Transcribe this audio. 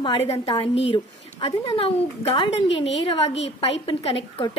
ಮಾಡಿದಂತಹ ನೀರು, ಅದನ್ನು ನಾವು ಗಾರ್ಡನ್ಗೆ ನೇರವಾಗಿ ಪೈಪನ್ನು ಕನೆಕ್ಟ್ ಕೊಟ್ಟರೆ.